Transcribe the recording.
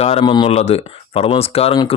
എന്നുള്ളത്. ഫർള് നിസ്കാരങ്ങൾ.